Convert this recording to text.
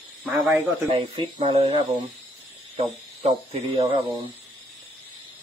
มาไวก็ถึงไอฟิตมาเลยครับผม จบจบทีเดียวครับผม